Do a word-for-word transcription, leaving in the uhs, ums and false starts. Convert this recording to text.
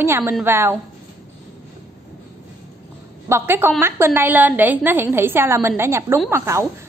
Nhà mình vào. Bật cái con mắt bên đây lên để nó hiển thị sao là mình đã nhập đúng mật khẩu.